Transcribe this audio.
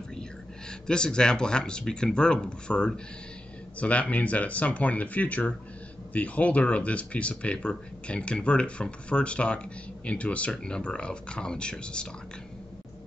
Every year. This example happens to be convertible preferred, so that means that at some point in the future, the holder of this piece of paper can convert it from preferred stock into a certain number of common shares of stock.